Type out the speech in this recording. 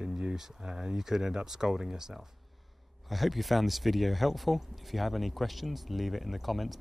In use, and you could end up scalding yourself. I hope you found this video helpful. If you have any questions, leave it in the comments.